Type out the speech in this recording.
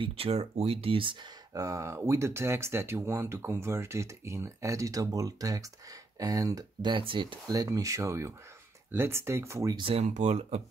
Picture with this with the text that you want to convert it in editable text, and that's it. Let me show you. Let's take for example a